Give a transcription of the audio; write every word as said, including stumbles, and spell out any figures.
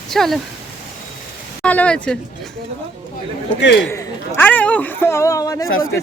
চলো, ভালো হয়েছে। ওকে। আরে ও ও আমাদের বলছে।